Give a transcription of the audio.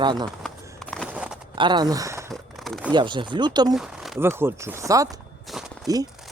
Рано. А рано я вже в лютому виходжу в сад і.